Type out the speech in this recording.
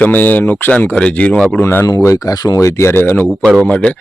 સમયે નુકસાન કરે. જીરું આપણું નાનું હોય, કાસું હોય ત્યારે, અને ઉપાડવા માટે.